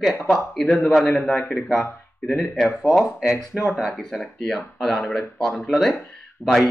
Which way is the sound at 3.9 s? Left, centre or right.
Centre.